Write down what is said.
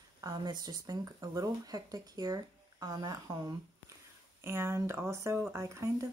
It's just been a little hectic here at home. And also, I kind of